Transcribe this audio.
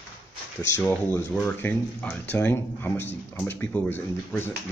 To show who was working at the time, how much people was in the prison.